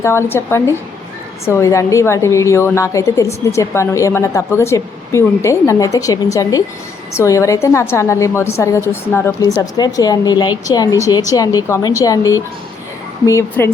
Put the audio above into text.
కావాలి చెప్పండి. సో ఇదండి వాటి వీడియో. నాకైతే తెలిసింది చెప్పాను, ఏమన్నా తప్పుగా చెప్పి ఉంటే నన్నైతే క్షమించండి. సో ఎవరైతే నా ఛానల్ని మొదటిసారిగా చూస్తున్నారో ప్లీజ్ సబ్స్క్రైబ్ చేయండి, లైక్ చేయండి, షేర్ చేయండి, కామెంట్ చేయండి. మీ ఫ్రెండ్స్.